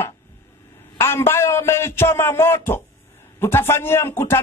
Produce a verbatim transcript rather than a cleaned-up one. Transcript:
Ambayo wameichoma moto, tutafanyia mkutano.